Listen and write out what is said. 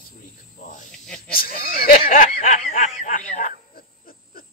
Three combined. You know.